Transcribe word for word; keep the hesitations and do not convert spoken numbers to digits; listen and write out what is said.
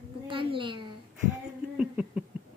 Bukan lel.